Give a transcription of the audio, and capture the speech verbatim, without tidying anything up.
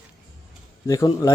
দেখুন।